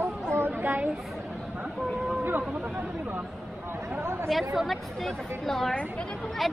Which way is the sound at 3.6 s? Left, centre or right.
Right.